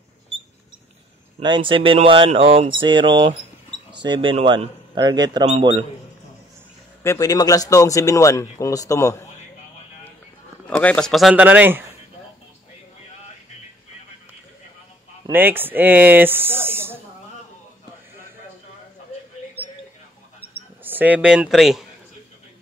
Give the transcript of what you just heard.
971 og 071. Target rumble. Okay, pwede maglasto og 71 kung gusto mo. Okay, paspasan ta na ni. Next is 73.